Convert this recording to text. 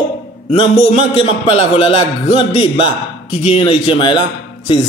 Nan moman ke m ap pale avè w la la, gran deba ki genyen nan HMI la, se.